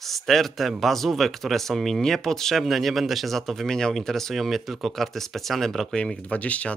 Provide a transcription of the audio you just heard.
Stertę bazówek, które są mi niepotrzebne, nie będę się za to wymieniał, interesują mnie tylko karty specjalne, brakuje mi ich 20.